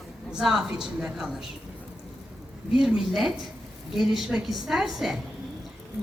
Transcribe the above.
Zaaf içinde kalır. Bir millet gelişmek isterse.